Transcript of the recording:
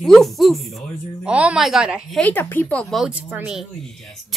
Woof woof. Oh my god, I hate that people vote for me.